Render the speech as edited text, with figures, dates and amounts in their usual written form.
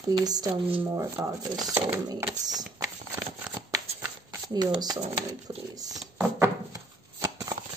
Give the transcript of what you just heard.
Please tell me more about the soulmates. Leo soulmate, please.